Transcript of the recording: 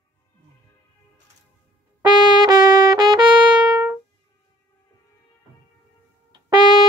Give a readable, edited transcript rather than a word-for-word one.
(no speech)